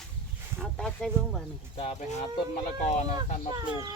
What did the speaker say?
เอาตัดใส่เบิ่งบ่นี่ จะไปหาต้นมะละกอนะท่านมาปลูก